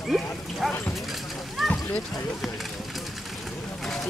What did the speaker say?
Lidt.